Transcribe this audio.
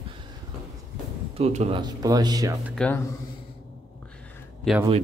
Тут у нас площадка. Я выйду.